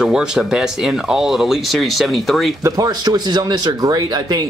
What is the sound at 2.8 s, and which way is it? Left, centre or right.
Speech, right.